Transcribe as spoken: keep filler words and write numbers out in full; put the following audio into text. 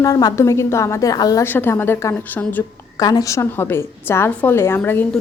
মাধ্যমে কিন্তু আমাদের আল্লাহর সাথে আমাদের কানেকশন কানেকশন হবে, যার ফলে আমরা কিন্তু।